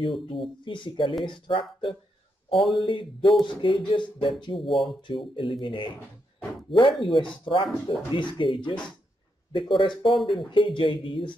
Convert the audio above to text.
You to physically extract only those cages that you want to eliminate. When you extract these cages, the corresponding cage IDs